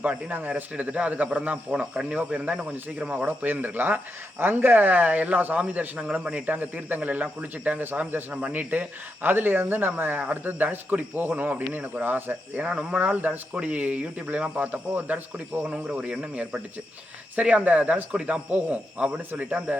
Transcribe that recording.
பாட்டி நாங்கள் ரெஸ்ட் எடுத்துகிட்டு அதுக்கப்புறம் தான் போனோம். கண்டிப்பாக போயிருந்தால் இன்னும் கொஞ்சம் சீக்கிரமாக கூட போயிருந்துருக்கலாம். அங்கே எல்லா சாமி தரிசனங்களும் பண்ணிவிட்டு, அங்கே தீர்த்தங்கள் எல்லாம் குளிச்சுட்டு, அங்கே சாமி தரிசனம் பண்ணிவிட்டு அதுலேருந்து நம்ம அடுத்தது தனுஷ்கோடி போகணும் அப்படின்னு எனக்கு ஒரு ஆசை. ஏன்னா ரொம்ப நாள் தனுஷ்கோடி யூடியூப்லாம் பார்த்தப்போ தனுஷ்கோடி போகணுங்கிற ஒரு எண்ணம் ஏற்பட்டுச்சு. சரி, அந்த தனுஷ்கோடி தான் போகும் அப்படின்னு சொல்லிட்டு அந்த